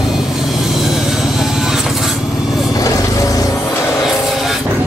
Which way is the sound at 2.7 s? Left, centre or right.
Left.